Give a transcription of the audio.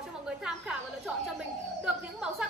Cho mọi người tham khảo và lựa chọn cho mình được những màu sắc.